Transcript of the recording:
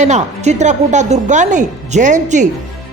చిత్రకూట దుర్గాన్ని జయించి.